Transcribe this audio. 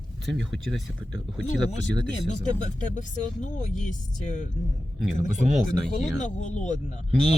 Цим я хотіла Ну, може, ні, ну, поділитися з вами. В тебе все одно є. Ну, ти Ні, ну, безумовно, не ти не є. холодна, голодна. Ні.